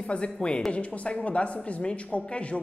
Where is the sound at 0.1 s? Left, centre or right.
Left.